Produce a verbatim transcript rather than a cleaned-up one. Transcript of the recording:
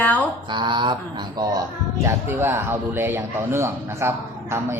ยว ครับอ่าก็จากที่ว่าเราดูแลอย่างต่อเนื่องนะครับทำ